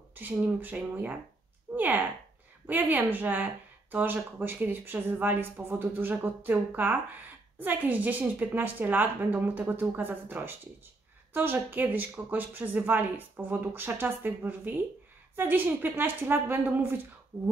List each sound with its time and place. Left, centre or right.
0.1 s speech: right